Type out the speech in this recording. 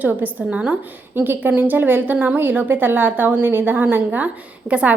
చూపిస్తున్నాను. ఇంక ఇక్కడి నుంచి వెళ్తున్నాము. ఈ లోపే తెల్లారుతూ ఉంది నిదానంగా. ఇంకా.